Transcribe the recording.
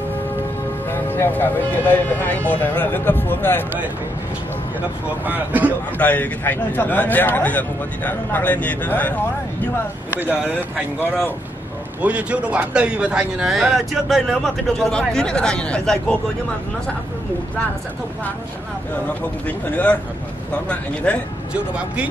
Xem cả bên kia đây, hai cái bột này nó là nước cấp xuống đây, đây cấp xuống ba là bám đầy cái thành đấy, bây giờ không có gì cả, bác lên nhìn thôi mà. Nhưng bây giờ thành có đâu. Ôi như trước nó bám đầy vào thành này này. Đây là trước đây nếu mà cái đường ống này nó bám kín cái thành này. Phải dày cộp rồi nhưng mà nó sẽ mụt ra, nó sẽ thông thoáng, nó sẽ làm nó không dính vào nữa. Tóm lại như thế. Trước nó bám kín.